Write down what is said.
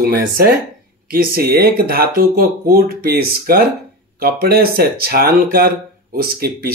में से किसी एक धातु को कूट पीस कर कपड़े से छान कर उसकी।